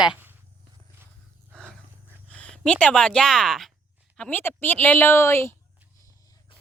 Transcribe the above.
มีแต่ว่าหญ้า หากมีแต่ปิดเลยเลย